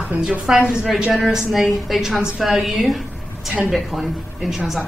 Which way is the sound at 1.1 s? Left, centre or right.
Centre.